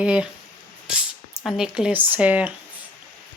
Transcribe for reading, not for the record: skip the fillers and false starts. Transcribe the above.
આ નેકલેસ છે.